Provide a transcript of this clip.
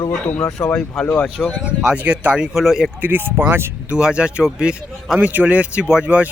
তোমরা সবাই ভালো আছো। আজকের তারিখ হলো 31/5/2024। আমি চলে এসেছি বজবজ।